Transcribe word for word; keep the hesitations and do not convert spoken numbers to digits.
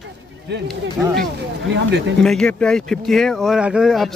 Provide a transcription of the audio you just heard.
Maggi का price fifty है और अगर आप।